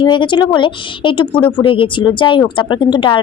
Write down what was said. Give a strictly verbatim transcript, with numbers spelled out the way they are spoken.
হয়ে গেছিলো বলে একটু পুড়ে পুড়ে গেছিলো। যাই হোক, তারপর কিন্তু ডাল।